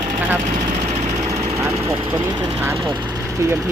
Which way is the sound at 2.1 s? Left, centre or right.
Right.